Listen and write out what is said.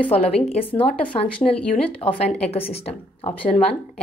The following is not a functional unit of an ecosystem. Option 1,